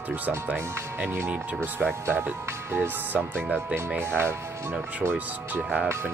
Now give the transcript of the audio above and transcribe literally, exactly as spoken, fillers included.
through something, and you need to respect that it, it is something that they may have no choice to have been.